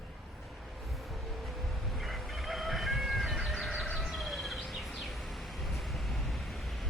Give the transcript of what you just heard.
(no speech)